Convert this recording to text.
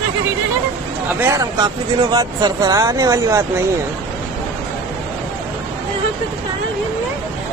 अबे यार हम काफी दिनों बाद सरसराने वाली बात नहीं है।